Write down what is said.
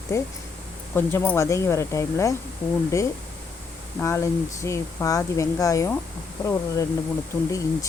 கொஞ்சமாக வதங்கி வர டைமில் பூண்டு, 4-5 பாதி வெங்காயம், அப்புறம் ஒரு 2-3 துண்டு இஞ்சி.